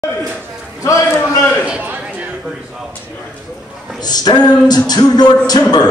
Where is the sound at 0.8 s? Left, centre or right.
Left.